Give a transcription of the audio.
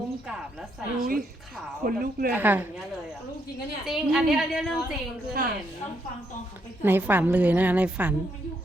กราบแล้วใส่ชุดขาว ขนลุกเลย อะไรอย่างเงี้ยเลยอ่ะ ลูกจริงนะเนี่ย จริง อันนี้เรื่องจริงคือเห็น ต้องฟังตอนเขาไป ในฝันเลยนะคะในฝัน